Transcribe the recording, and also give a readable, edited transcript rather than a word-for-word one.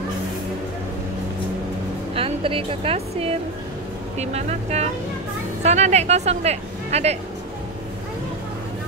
Antri ke kasir. Di manakah? Sana, Dek, kosong, Dek. Adek.